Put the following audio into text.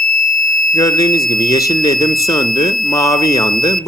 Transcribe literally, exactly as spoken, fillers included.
Gördüğünüz gibi yeşil ledim söndü, mavi yandı.